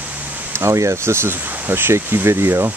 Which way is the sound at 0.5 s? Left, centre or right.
Right.